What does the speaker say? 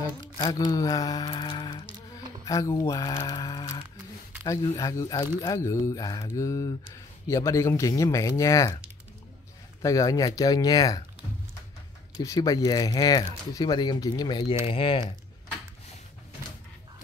Agu a agu a agu agu agu agu agu. Giờ ba đi công chuyện với mẹ nha. Ta ở nhà chơi nha. Chút xíu ba về ha. Chút xíu ba đi công chuyện với mẹ về ha.